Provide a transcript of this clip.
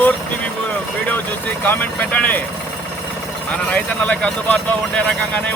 పూర్తి వీడియో చూసి కామెంట్ పెట్టండి. మన రైతన్నలకి అందుబాటులో ఉండే రకంగానే.